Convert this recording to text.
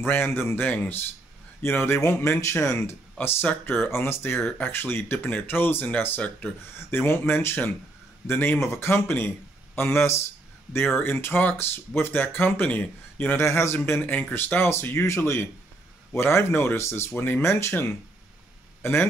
Random things. You know, they won't mention a sector unless they are actually dipping their toes in that sector. They won't mention the name of a company unless they are in talks with that company. You know, that hasn't been Anker's style. So usually what I've noticed is when they mention an